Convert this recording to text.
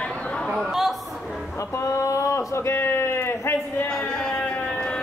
Pose. Pose. Okay, hands in the air.